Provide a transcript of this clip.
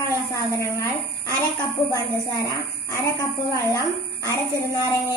ഉള്ള സാധനങ്ങൾ: അര കപ്പ് പഞ്ചസാര, അര കപ്പ് വെള്ളം, അര ചെറുനാരങ്ങ.